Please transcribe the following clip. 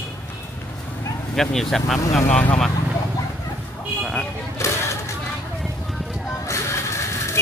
Rất nhiều sạp mắm ngon ngon không ạ? Đó.